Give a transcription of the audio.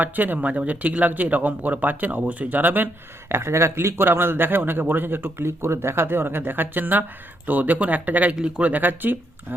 পাচ্ছেন, মাঝে মাঝে ঠিক লাগছে, এরকম করে পাচ্ছেন, অবশ্যই জানাবেন। একটা জায়গায় ক্লিক করে আপনাদের দেখায়, অনেকে বলেছেন যে একটু ক্লিক করে দেখাতে, অনেকে দেখাচ্ছেন না। তো দেখুন একটা জায়গায় ক্লিক করে দেখাচ্ছি।